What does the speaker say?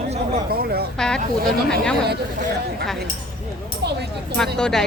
ปลาถูตัวนี้หางามค่ะ มักตัวใด